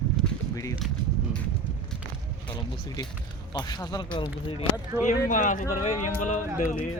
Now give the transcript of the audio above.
Video. Colombo city. অসাধারণ Colombo city. ইয়ান বানা ভাই, ইয়ান বলে দেউলি।